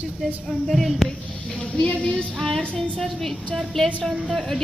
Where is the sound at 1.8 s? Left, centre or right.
Left.